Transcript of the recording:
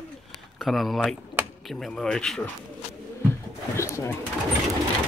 Cut on the light. Give me a little extra thing.